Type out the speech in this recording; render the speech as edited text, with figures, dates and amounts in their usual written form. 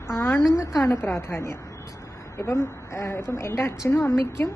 ആണുങ്ങൾക്കാണ് പ്രാധാന്യം. ഇപ്പം എൻ്റെ അച്ഛനും അമ്മയ്ക്കും.